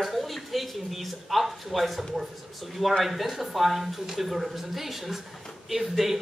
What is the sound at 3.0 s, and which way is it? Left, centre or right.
Speech, centre.